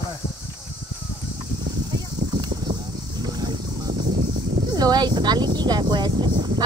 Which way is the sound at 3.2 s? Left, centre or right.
Right.